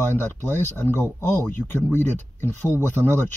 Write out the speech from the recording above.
In that place and go, oh, you can read it in full with another.